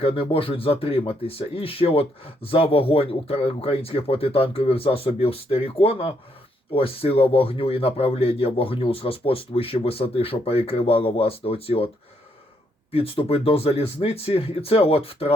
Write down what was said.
Не можуть затриматися. І ще от за вогонь українських протитанкових засобів з терикона, ось сила вогню і направлення вогню з господствуючої висоти, що перекривало, власне, оці от підступи до залізниці. І це от втрата.